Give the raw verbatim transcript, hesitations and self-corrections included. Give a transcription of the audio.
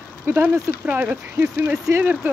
Куда нас отправят? Если на север, то